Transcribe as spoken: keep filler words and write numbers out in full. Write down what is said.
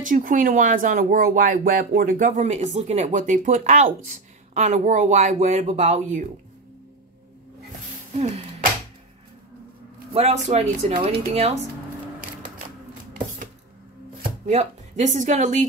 You, Queen of Wands, on a worldwide web, or the government is looking at what they put out on a worldwide web about you. Hmm. What else do I need to know? Anything else? Yep. This is gonna lead